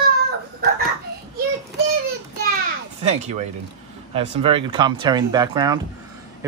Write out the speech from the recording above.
You did it, Dad! Thank you, Aiden. I have some very good commentary in the background.